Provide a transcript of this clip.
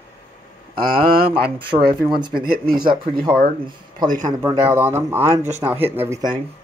I'm sure everyone's been hitting these up pretty hard and probably kind of burned out on them. I'm just now hitting everything.